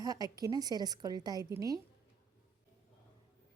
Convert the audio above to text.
ಅಕ್ಕಿನ ಸೇರಿಸ್ಕೊಳ್ತಾ ಇದ್ದೀನಿ.